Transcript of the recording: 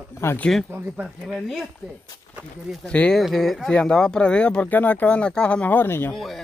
Aquí. Entonces, ¿para qué viniste? Si querías estar Sí, andaba perdido, ¿por qué no se quedó en la casa mejor, niño? Bueno.